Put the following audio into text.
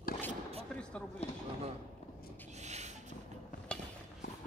По 300 рублей. Ага.